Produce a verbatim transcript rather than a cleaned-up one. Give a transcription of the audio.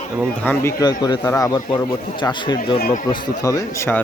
এবং ধান বিক্রয় করে তারা আবার পরবর্তী চাষের জন্য প্রস্তুত হবে। সার।